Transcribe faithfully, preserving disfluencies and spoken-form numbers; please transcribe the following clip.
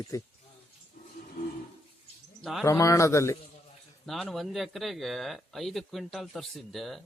ನಾನು ಪ್ರಮಾಣದಲ್ಲಿ? ನಾನು ಒಂದ್ ಎಕರೆಗೆ ಐದು ಕ್ವಿಂಟಲ್ ತರಿಸಿದ್ದೆ.